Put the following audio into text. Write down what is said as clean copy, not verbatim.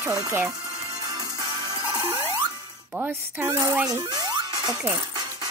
Care. Boss time already. Okay.